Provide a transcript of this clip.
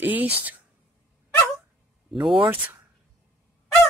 East, north.